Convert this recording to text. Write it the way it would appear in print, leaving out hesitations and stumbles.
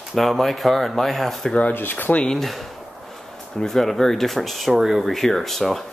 Now my car and my half of the garage is cleaned, and we've got a very different story over here. So.